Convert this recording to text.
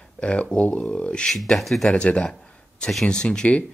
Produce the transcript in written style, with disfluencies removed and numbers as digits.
O şiddətli dərəcədə çəkinsin ki,